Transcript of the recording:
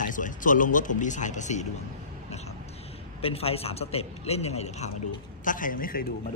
น์สวย ส่วนลงรถผมดีไซน์ไป4ดวงนะครับ เป็นไฟ3 step เล่นยังไงเดี๋ยวพามาดู ถ้าใครยังไม่เคยดูมาดู